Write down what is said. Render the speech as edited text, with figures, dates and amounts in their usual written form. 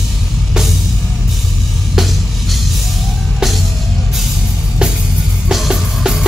(no speech)